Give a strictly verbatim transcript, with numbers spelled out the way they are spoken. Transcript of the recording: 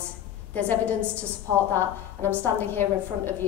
There's evidence to support that, and I'm standing here in front of you.